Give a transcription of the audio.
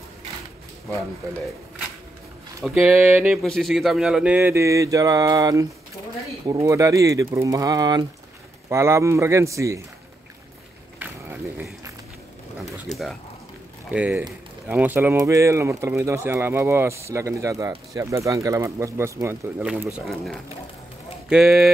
Ban pelek. Oke, ini posisi kita menyalon nih di Jalan Purwodadi di perumahan Palam Regensi. Nah, ini bos kita. Oke, yang mau salon mobil, nomor telepon kita masih yang lama bos, silakan dicatat. Siap datang ke alamat bos-bos semua untuk nyalon mobil sangatnya. Oke.